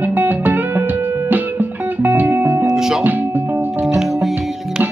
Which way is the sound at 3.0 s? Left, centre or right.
Right.